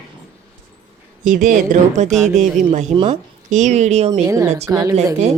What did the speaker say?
ఇదే ద్రౌపదీదేవి మహిమ. ఈ వీడియో మీకు నచ్చినట్లయితే.